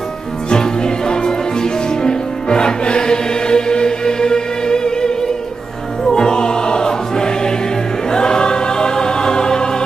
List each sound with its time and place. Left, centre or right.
0.5 s music: centre
8.1 s choir: centre